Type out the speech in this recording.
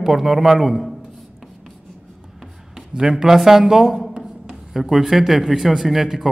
Por normal 1. Reemplazando el coeficiente de fricción cinético.